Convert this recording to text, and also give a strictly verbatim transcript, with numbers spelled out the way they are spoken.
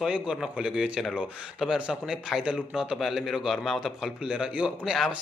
सहयोग गर्न खोलेको यो च्यानल हो। तपाईँहरूसँग कुनै फाइदा लुट्न, तपाईँहरूले मेरो घरमा आउँदा फलफुल लिएर यो कुनै आवश्यक।